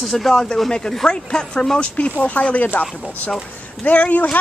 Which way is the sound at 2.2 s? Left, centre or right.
Left.